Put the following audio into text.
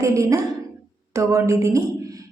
ಎಲೆನ ತೊಗೊಂಡಿದ್ದೀನಿ.